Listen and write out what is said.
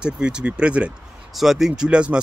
For you to be president. So I think Julius must.